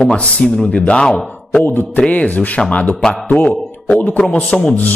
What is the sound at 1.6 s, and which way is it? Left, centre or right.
Music, left.